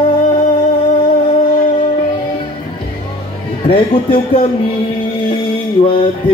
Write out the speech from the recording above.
Entrega o teu caminho a